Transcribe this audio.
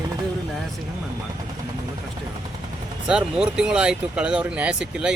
ಏನಿದೆ ಇವ್ರಿಗೆ ನ್ಯಾಯ ಸಿಗಂಗೆ ನಾನು ಮಾಡ್ಕೊಡ್ತೀನಿ. ನಿಮ್ಮ ಮೂಲಕ ಅಷ್ಟೇ ಹೇಳೋದು. ಸರ್, 3 ತಿಂಗಳು ಆಯಿತು ಕಳೆದವ್ರಿಗೆ ನ್ಯಾಯ ಸಿಕ್ಕಿಲ್ಲ.